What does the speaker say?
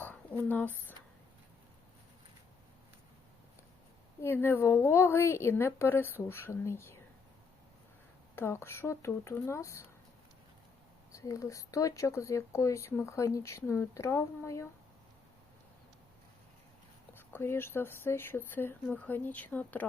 У нас і не вологий, і не пересушений. Так, що тут у нас? Цей листочок з якоюсь механічною травмою. Скоріш за все, що це механічна травма.